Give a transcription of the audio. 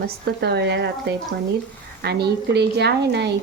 मस्त तळल्या जात आहे पनीर. आणि इकडे जे आहे ना.